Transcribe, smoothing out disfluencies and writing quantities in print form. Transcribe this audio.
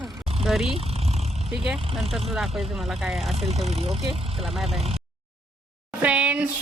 घरी. ठीक आहे, नंतर दाखवते तुम्हाला काय असेल तर व्हिडिओ. ओके, चला, bye bye friends.